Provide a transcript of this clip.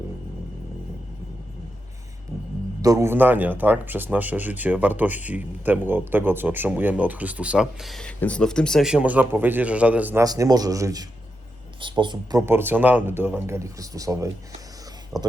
Dorównania, tak, przez nasze życie wartości tego, co otrzymujemy od Chrystusa. Więc no, w tym sensie można powiedzieć, że żaden z nas nie może żyć w sposób proporcjonalny do Ewangelii Chrystusowej.